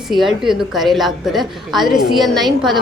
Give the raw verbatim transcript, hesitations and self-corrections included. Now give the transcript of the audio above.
CL to ಎಂದು ಕರೆಯಲಾಗ್ತದೆ. ಆದರೆ ಸಿಎಲ್ ನೈನ್ ಪದ.